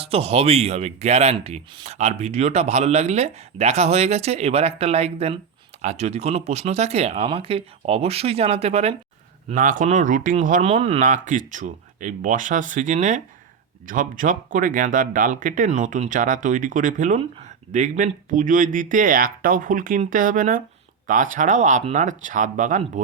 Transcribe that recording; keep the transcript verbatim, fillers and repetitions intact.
তো হবেই হবে, গ্যারান্টি। আর ভিডিওটা ভালো লাগলে, দেখা হয়ে গেছে, এবার একটা লাইক দেন। আর যদি কোনো প্রশ্ন থাকে আমাকে অবশ্যই জানাতে পারেন। না কোনো রুটিং হরমোন, না কিচ্ছু। এই বর্ষার সিজনে ঝপঝপ করে গাঁদার ডাল কেটে নতুন চারা তৈরি করে ফেলুন, দেখবেন পুজোয় দিতে একটাও ফুল কিনতে হবে না। তাছাড়াও আপনার ছাদ বাগান।